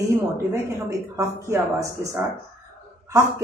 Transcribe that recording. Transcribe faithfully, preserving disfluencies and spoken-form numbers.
यही मोटिव है कि हम एक हक की आवाज़ के साथ हक।